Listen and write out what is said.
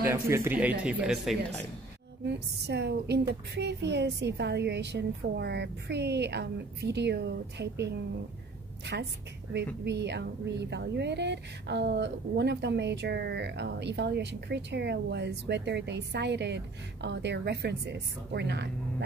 They feel creative at the same time. So in the previous evaluation for pre-videotaping task we evaluated, one of the major evaluation criteria was whether they cited their references or not.